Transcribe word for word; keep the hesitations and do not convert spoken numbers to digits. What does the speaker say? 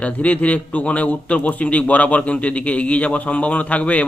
ধীরে ধীরে একটুখানি উত্তর পশ্চিম দিক বরাবর কিন্তু এদিকে এগিয়ে যাওয়ার সম্ভাবনা থাকবে।